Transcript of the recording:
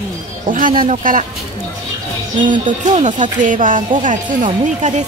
お花の殻。今日の撮影は5月の6日です。